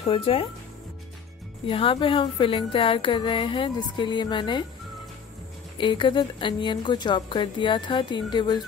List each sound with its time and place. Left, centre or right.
0.0 s a woman's voice: left
1.7 s a woman's voice: left
5.8 s a woman's voice: left